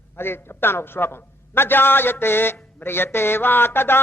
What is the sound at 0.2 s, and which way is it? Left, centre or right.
A man's voice, left.